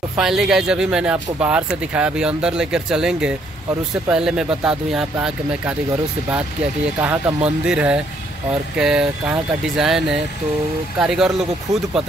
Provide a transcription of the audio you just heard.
तो finally guys अभी मैंने आपको बाहर से दिखाया, अभी अंदर लेकर चलेंगे। और उससे पहले मैं बता दूं, यहाँ पे आके मैं कारीगरों से बात किया कि ये कहाँ का मंदिर है और कहाँ का डिज़ाइन है, तो कारीगर लोगों को खुद पता।